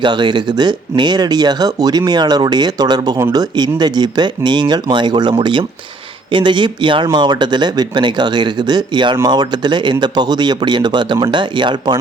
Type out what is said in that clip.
இருக்குது. நேரடியாக உரிமையாளருடைய தொடர்பு கொண்டு இந்த ஜீப்பை நீங்கள் வாங்கிக்கொள்ள முடியும். இந்த ஜீப் யாழ் மாவட்டத்தில் விற்பனைக்காக இருக்குது. யாழ் மாவட்டத்தில் எந்த பகுதி எப்படி என்று பார்த்தோம்னா யாழ்ப்பாணம்.